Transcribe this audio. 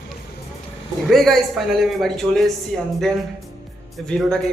Hey guys, finally আমি বাড়ি চলে এসেছি অ্যান্ড then ভিডিওটাকে।